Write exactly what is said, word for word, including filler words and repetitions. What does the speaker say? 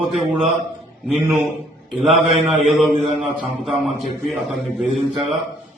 పోతే కూడా నిన్ను ఎలాగైనా ఏదో విధంగా చంపుతామని చెప్పి అతన్ని బెదిరించగా.